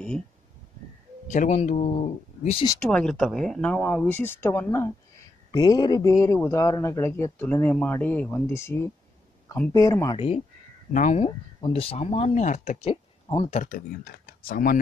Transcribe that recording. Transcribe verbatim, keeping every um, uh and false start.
ಕೆಲವೊಂದು ವಿಶಿಷ್ಟವಾಗಿರ್ತವೆ. ನಾವು ಆ ವಿಶಿಷ್ಟವನ್ನು ಬೇರೆ ಬೇರೆ ಉದಾಹರಣೆಗಳಿಗೆ ತುಲನೆ ಮಾಡಿ, ಹೊಂದಿಸಿ, ಕಂಪೇರ್ ಮಾಡಿ ನಾವು ಒಂದು ಸಾಮಾನ್ಯ ಅರ್ಥಕ್ಕೆ ಅವನು ತರ್ತೇವೆ ಅಂತ ಅರ್ಥ. ಸಾಮಾನ್ಯ.